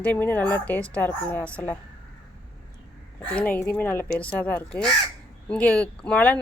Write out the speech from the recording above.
இந்த மீன் நல்லா டேஸ்ட்டாக இருக்குங்க அசலை. பார்த்திங்கன்னா இதுவுமே நல்லா பெருசாக தான் இருக்குது. இங்கே மழை.